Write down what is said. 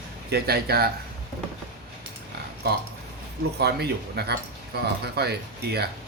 เจียใจจะ เกาะลูกค้อนไม่อยู่นะครับ ก็ค่อยๆเจีย